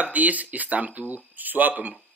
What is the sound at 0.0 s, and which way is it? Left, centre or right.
Speech, right.